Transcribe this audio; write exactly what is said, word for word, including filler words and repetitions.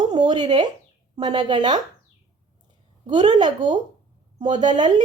ಮೂರಿರೆ ಮನಗಣ. ಗುರುಲಘು ಮೊದಲಲ್ಲಿ.